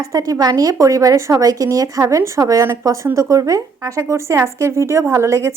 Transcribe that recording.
নাস্তাটি বানিয়ে পরিবারের সবাইকে নিয়ে খাবেন, সবাই অনেক পছন্দ করবে। আশা করছি আজকের ভিডিও ভালো লেগেছে।